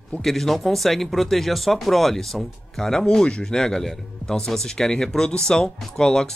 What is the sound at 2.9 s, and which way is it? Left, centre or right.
Speech, centre.